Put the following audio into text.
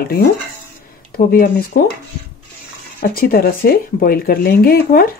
रही हूँ। तो अभी हम इसको अच्छी तरह से बॉईल कर लेंगे एक बार।